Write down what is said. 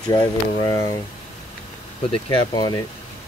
Drive it around, put the cap on it.